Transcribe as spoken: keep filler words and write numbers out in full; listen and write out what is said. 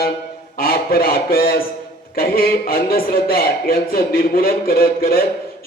आपर आकस, काही अंधश्रद्धा यांचं निर्मूलन करत करत.